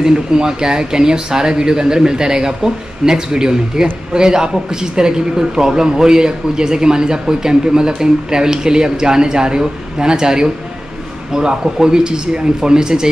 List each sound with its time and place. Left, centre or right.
0.0 s a man's voice: centre